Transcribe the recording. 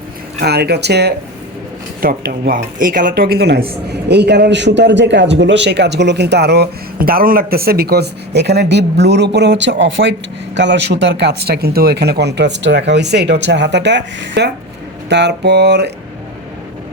আর এটা হচ্ছে টপটা। ওয়াও, এই কালারটাও কিন্তু নাইস। এই কালার সুতার যে কাজগুলো, সেই কাজগুলো কিন্তু আরও দারুণ লাগতেছে, because এখানে ডিপ ব্লুর উপরে হচ্ছে off white colour সুতার কাজটা কিন্তু এখানে কন্ট্রাস্ট রাখা হয়েছে। এটা হচ্ছে হাতাটা। তারপর।